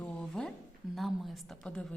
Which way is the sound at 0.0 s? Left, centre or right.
Centre.